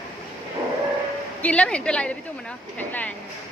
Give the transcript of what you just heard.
กินแล้วไม่เห็นเป็นไรเลยพี่ตุ้มมันเนาะแข็งแรง